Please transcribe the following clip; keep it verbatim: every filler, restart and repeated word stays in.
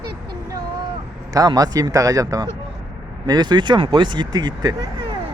Tamam, maskemi takacağım, tamam. Meyve suyu içiyor mu? Polis gitti gitti.